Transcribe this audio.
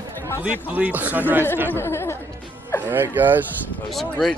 Bleep bleep sunrise ever. All right, guys, it was a great.